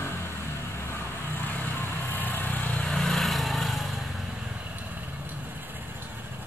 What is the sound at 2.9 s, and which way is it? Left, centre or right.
Vehicle, centre.